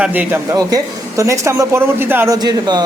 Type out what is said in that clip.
যে আমরা ওকে। তো নেক্সট আমরা পরবর্তীতে আরও যে